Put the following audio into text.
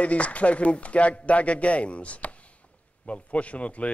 These cloak and dagger games? Well, fortunately,